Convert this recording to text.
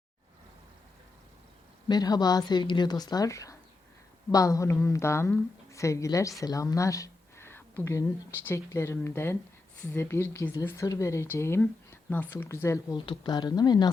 Merhaba sevgili dostlar. Balkonumdan sevgiler, selamlar. Bugün çiçeklerimden size bir gizli sır vereceğim. Nasıl güzel olduklarını ve nasıl